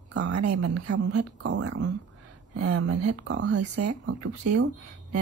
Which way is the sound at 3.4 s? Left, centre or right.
Right.